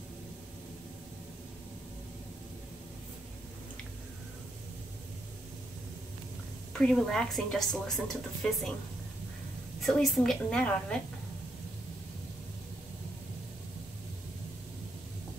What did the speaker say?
Pretty relaxing just to listen to the fizzing. So at least I'm getting that out of it.